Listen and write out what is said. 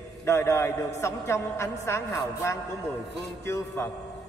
Đời đời được sống trong ánh sáng hào quang của mười phương chư Phật.